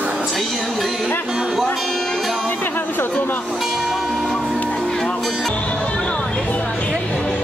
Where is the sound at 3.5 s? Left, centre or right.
Centre.